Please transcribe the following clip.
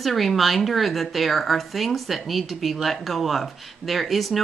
A reminder that there are things that need to be let go of. There is no